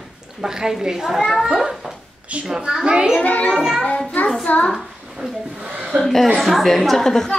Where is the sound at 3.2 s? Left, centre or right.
Left.